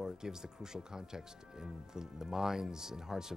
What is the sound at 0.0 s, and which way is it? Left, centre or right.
Speech, centre.